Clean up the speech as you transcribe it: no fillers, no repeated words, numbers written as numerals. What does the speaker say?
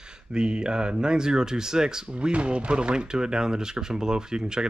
The 9026, we will put a link to it down in the description below so you can check it